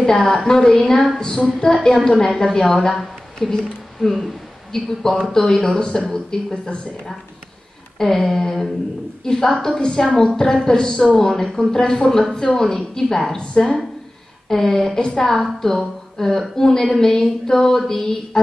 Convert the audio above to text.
Da Lorena Sut e Antonella Viola, di cui porto i loro saluti questa sera. Il fatto che siamo tre persone con tre formazioni diverse è stato un elemento di